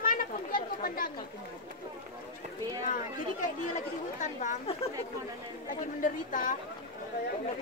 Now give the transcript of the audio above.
Mana pun jangan kau pandangi. Nah, jadi kayak dia lagi di hutan, Bang. Lagi menderita.